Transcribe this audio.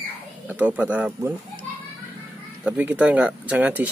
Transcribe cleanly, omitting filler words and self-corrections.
atau obat apapun. Tapi kita nggak, jangan.